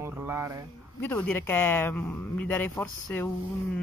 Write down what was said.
Urlare. Io devo dire che gli darei forse un